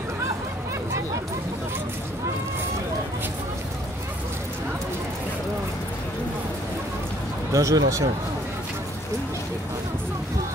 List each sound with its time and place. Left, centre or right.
7.5 s speech: right